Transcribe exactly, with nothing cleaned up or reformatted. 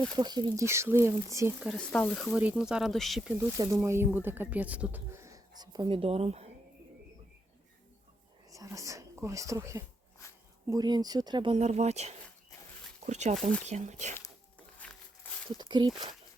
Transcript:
Трохи відійшли, вон ці перестали хворіти. Ну, зараз дощі підуть, я думаю, їм буде капець тут цим помідором. Зараз когось трохи бур'янцю треба нарвати, курчатам кинуть. Тут кріп.